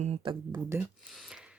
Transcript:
Так буде.